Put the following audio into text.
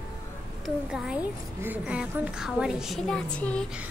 তো গাইস, এখন খাবার এসে গেছে।